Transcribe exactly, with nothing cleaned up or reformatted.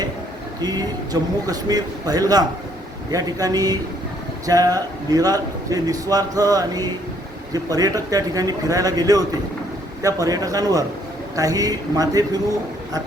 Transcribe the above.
की जम्मू काश्मीर पहलगाम या ठिकाणी ज्या निरा जे निस्वार्थ आणि जे पर्यटक त्या ठिकाणी फिरायला गेले होते, त्या पर्यटकांवर काही माथेफिरू.